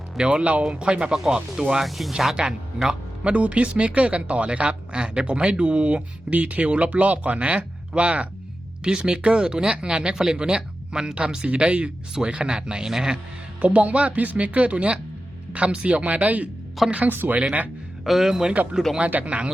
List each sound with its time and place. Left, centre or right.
0.2 s a man's voice: right; by 2.3 s centre
2.3 s a man's voice: centre
13.6 s a man's voice: right
18.0 s speech: centre
18.9 s a man's voice: right